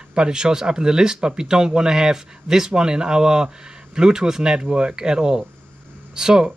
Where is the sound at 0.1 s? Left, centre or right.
Right.